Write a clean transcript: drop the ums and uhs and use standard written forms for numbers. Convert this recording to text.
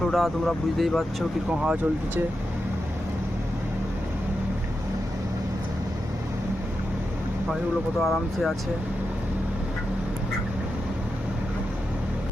ওটা তোমরা বুঝতেই পারছো কীরকম হাওয়া চলতেছে। পাখিগুলো কত আরামসে আছে।